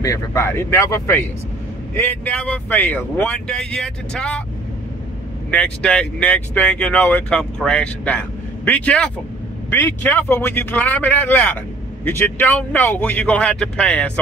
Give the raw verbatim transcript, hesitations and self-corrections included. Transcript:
Everybody. It never fails. It never fails. One day you're at the top. Next day, next thing you know, it come crashing down. Be careful. Be careful when you climb that ladder, because you don't know who you're gonna have to pass.